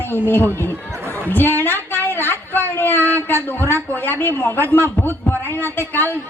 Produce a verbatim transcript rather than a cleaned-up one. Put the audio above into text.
મેં હોદી જેણા કાંઈ રાત કરણ્યા કા દોહરા કોયા બી મગજમાં ભૂત ભરાયના તે કાલ.